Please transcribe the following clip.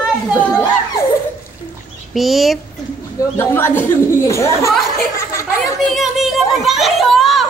Beef. Naku, baka din huminga. Ay, minga-minga pa ba kayo?